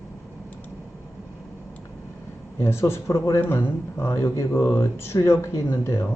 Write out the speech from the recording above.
예, 소스 프로그램은 여기 그 출력이 있는데요.